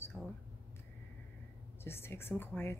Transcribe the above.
So just take some quiet.